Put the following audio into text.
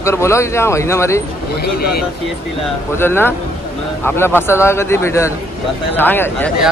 लवकर बोलाव महिनामारी. पोचल ना आपल्या बसा जागा कधी भेटेल सांग.